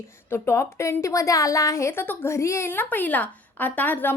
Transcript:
तो टॉप 20मध्ये आला आहे तर तो घरी येईल ना पहिला. आता.